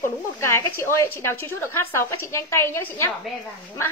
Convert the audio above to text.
Có đúng một cái các chị ơi, chị nào chưa chốt được H6 các chị nhanh tay nhé các chị nhá. Đỏ be vàng. Mã.